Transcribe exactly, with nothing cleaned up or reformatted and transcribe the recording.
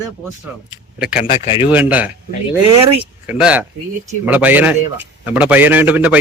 ഇവിടെ കണ്ട കഴിവ് കണ്ട കണ്ട നമ്മുടെ പയ്യനെ നമ്മുടെ പയ്യനായിട്ട് പിന്നെ.